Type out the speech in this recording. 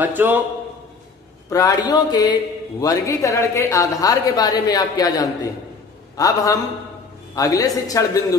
बच्चों, प्राणियों के वर्गीकरण के आधार के बारे में आप क्या जानते हैं? अब हम अगले शिक्षण बिंदु।